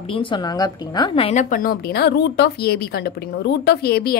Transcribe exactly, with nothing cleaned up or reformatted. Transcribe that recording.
அப்படின்னு சொன்னாங்க அப்படின்னா நான் என்ன பண்ணும் அப்படின்னா root of AB கண்டுபிடிக்கணும். Root of AB.